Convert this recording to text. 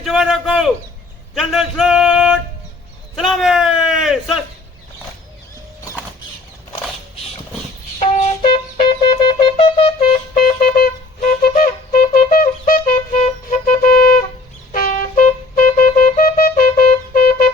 जवानों को general salute, सलामी सस।